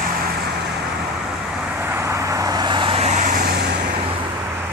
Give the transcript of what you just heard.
(no speech)